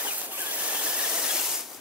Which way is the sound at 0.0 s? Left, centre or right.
Right.